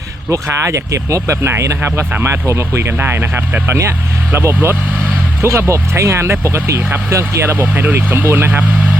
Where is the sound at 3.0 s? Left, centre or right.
Right.